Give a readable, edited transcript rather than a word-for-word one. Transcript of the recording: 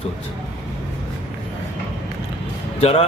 চলছে। যারা